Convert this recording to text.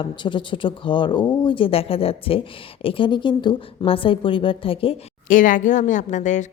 ছোট ছোট ঘর ওই যে দেখা যাচ্ছে, এখানে কিন্তু মাসাই পরিবার থাকে। এর আগেও আমি আপনাদের